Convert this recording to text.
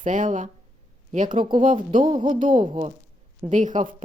Села. Я крокував довго-довго, дихав.